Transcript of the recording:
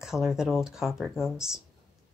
Color that old copper goes.